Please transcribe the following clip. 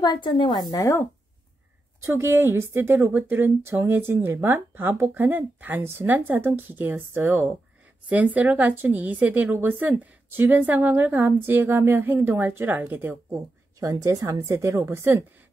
발전해 왔나요? 초기의 1세대 로봇들은 정해진 일만 반복하는 단순한 자동 기계였어요. 센서를 갖춘 2세대 로봇은 주변 상황을 감지해가며 행동할 줄 알게 되었고, 현재 3세대 로봇은